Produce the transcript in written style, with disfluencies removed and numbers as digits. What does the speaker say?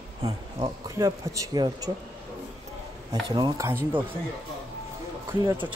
클리어 파츠겠죠? 아니, 저런 건 관심도 없어. 클리어 쪽.